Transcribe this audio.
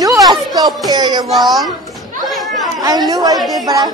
Knew I spelled period wrong. I knew I did, but I.